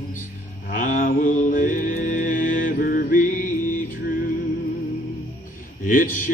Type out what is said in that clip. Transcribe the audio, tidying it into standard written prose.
I will ever be true. It.